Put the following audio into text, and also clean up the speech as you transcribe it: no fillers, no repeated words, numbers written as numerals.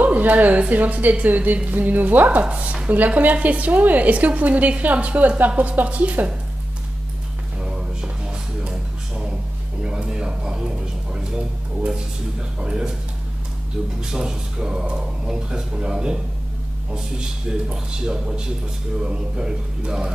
Déjà, c'est gentil d'être venu nous voir. Donc la première question, est-ce que vous pouvez nous décrire un petit peu votre parcours sportif? J'ai commencé en poussant en première année à Paris, en région parisienne, au FC Solitaire Paris-Est, de Poussin jusqu'à moins de 13 première année. Ensuite, j'étais parti à Poitiers parce que mon père il a